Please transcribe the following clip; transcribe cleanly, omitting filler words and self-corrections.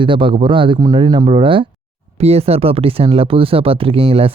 தான் பார்க்க போகிறோம். அதுக்கு முன்னாடி நம்மளோட பிஎஸ்ஆர் ப்ராப்பர்ட்டி சேனலில் புதுசாக பார்த்துருக்கீங்களா?